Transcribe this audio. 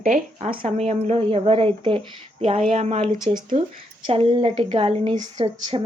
అంటే ఆ సమయంలో ఎవరైతే వ్యాయామాలు చేస్తూ చల్లటి గాలిని స్వచ్ఛ.